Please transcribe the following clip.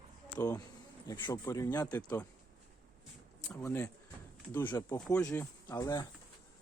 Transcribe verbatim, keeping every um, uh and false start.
То якщо порівняти, то вони дуже похожі, але.